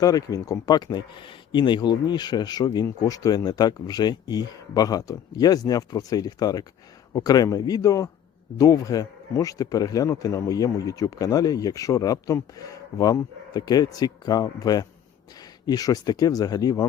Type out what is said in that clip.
Ліхтарик, він компактний і найголовніше, що він коштує не так вже і багато. Я зняв про цей ліхтарик окреме відео, довге, можете переглянути на моєму YouTube каналі, якщо раптом вам таке цікаве. І щось таке взагалі вам.